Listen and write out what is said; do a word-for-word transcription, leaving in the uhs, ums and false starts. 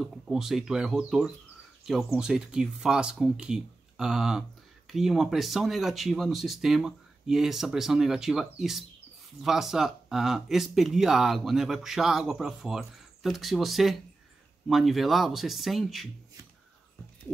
Com o conceito air rotor, que é o conceito que faz com que uh, crie uma pressão negativa no sistema e essa pressão negativa faça uh, expelir a água, né? Vai puxar a água para fora. Tanto que se você manivelar, você sente.